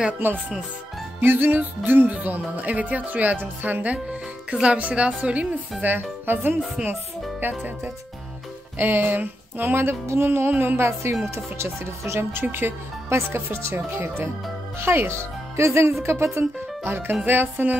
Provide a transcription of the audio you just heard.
Yatmalısınız. Yüzünüz dümdüz olmalı. Evet, yat Rüyacığım sen de. Kızlar, bir şey daha söyleyeyim mi size? Hazır mısınız? Yat yat yat. Normalde bunun olmuyor. Ben size yumurta fırçasıyla süreceğim. Çünkü başka fırça yok evde. Hayır. Gözlerinizi kapatın. Arkanıza yaslanın.